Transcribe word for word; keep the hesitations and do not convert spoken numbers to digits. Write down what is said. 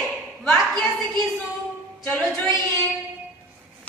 વાક્ય શીખીશું. ચલો જોઈએ.